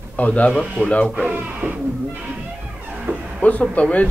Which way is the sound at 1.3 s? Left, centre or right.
Right.